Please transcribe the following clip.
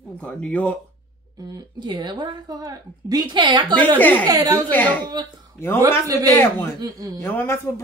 New York. Yeah, what I call her? BK. I call her BK. That was like, you don't mess with that one. Mm-mm. You don't mess with.